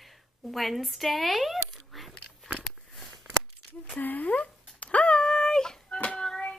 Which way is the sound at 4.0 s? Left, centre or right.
Left.